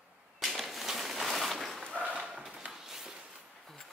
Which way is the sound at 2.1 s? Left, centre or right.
Right.